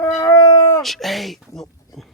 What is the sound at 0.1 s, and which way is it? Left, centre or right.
Cat, left.